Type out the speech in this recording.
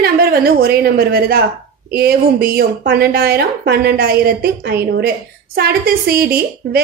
Number வந்து ஒரே number வருதா? ஏவும் பியும் 12,000 12,500. ஸோ அடுத்து சிடி.